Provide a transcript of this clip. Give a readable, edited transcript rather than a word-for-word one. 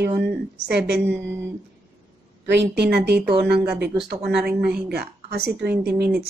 Yun, 7:20 na dito ng gabi. Gusto ko na rin mahiga. Kasi 20 minutes.